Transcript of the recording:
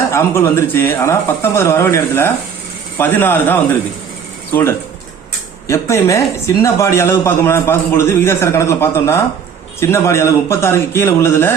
ஆம்கோல் வந்துருச்சு. ஆனா 19 வர வேண்டிய இடத்துல 16 தான் வந்திருக்கு ஷோல்டர். எப்பயுமே சின்ன பாடி அளவு பார்க்கும் பொழுது விகிதாசார கணக்கில் பார்த்தோம்னா சின்ன பாடி அளவு 36க்கு கீழே உள்ளதுல.